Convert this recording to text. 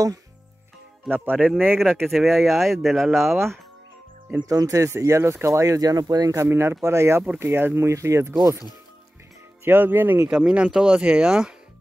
La pared negra que se ve allá es de la lava. Entonces ya los caballos ya no pueden caminar para allá porque ya es muy riesgoso. Si ellos vienen y caminan todo hacia allá,